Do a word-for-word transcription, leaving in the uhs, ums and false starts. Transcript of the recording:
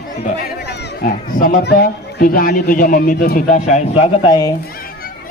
बर, हा समर्थ, तुझं आणि तुझ्या मम्मीचं सुद्धा शाळेत स्वागत आहे.